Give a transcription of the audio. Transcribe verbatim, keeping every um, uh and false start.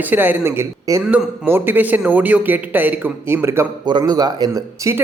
മനുഷ്യനായിരുന്നെങ്കിൽ എന്നും motivation audio കേട്ടിട്ടായിരിക്കും ഈ മൃഗം ഉറങ്ങുക എന്ന്. ചീറ്റ.